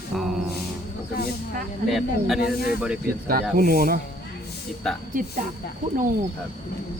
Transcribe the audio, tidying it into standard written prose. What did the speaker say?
อ๋อ มันก็มีแต่อันนี้คือบ่ได้เปลี่ยน ตะ ฉายา คุโนเนาะ จิตตะ จิตตะคุโน ครับ